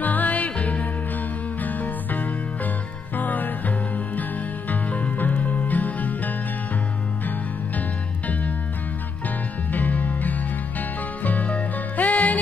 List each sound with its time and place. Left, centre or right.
0.0 s music: left
9.7 s music: left